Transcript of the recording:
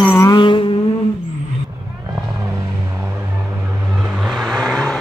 (no speech)